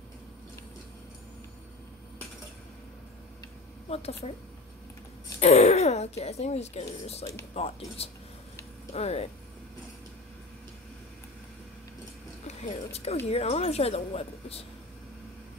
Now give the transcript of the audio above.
What the frick? Okay, I think these guys are just like bot dudes. Alright. Here, let's go here. I want to try the weapons.